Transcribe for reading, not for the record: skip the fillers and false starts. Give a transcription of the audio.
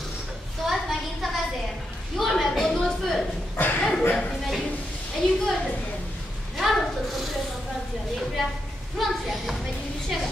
Szólt megint a vezér. Jól meggondolt főnök. Nem mulatni megyünk, megyünk öltözölni. Rárontott a török a francia népre, franciáknak megyünk mi.